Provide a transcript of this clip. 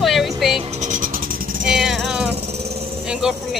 Everything and go from there.